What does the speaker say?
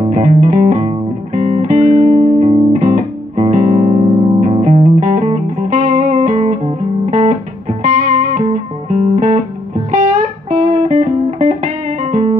(no speech)